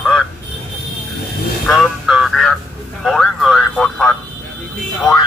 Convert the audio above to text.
Ơn. Cơm từ thiện, mỗi người một phần. Vui.